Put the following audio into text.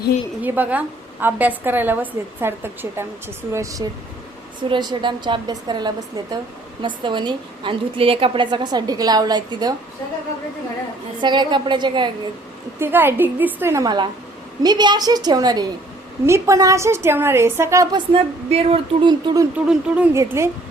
ही ही बघा, अभ्यास करायला बसलेत सार्थक शेट आमचे, सूरज शेट. सूरज शेट आमचे अभ्यास करायला बसले तर मस्तवनी. आणि धुतलेल्या कपड्याचा कसा ढीग लावलाय तिथं. सगळ्या कपड्याच्या काय ते काय ढीग दिसतोय ना मला. मी बी असेच ठेवणार आहे, मी पण असेच ठेवणार आहे. सकाळपासून बेडवर तुडून तुडून तुडून तुडून घेतले.